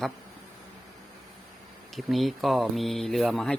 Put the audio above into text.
ครับ คลิปนี้ก็มีเรือมาให้